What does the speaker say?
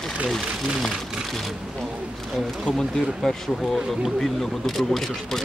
Командир першого мобільного добровольчого.